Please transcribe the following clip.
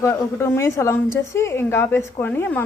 ఒక 2 మినిట్స్ అలా ఉంచేసి ఇంకా ఆపేసుకొని.